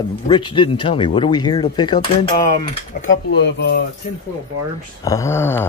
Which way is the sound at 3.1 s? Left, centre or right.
Left.